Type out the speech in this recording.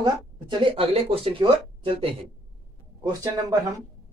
होगा। तो चलिए अगले क्वेश्चन की ओर चलते हैं। क्वेश्चन नंबर हम